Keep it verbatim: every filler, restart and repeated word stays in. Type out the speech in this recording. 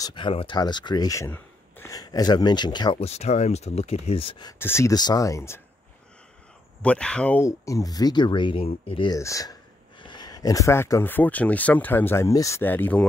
Subhanahu wa ta'ala's creation. As I've mentioned countless times, to look at his, to see the signs. But how invigorating it is. In fact, unfortunately, sometimes I miss that even when